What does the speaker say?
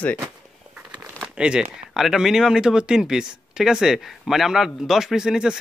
এই যে, আর এটা মিনিমাম নিতে হবে 3 পিস, ঠিক আছে? মানে আমরা 10 পিসের নিচে।